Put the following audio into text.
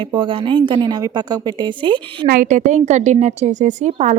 అయిపోగానే ఇంకా నేను అవి పక్కకు పెట్టేసి నైట్ అయితే ఇంకా డిన్నర్ చేసేసి పాలు.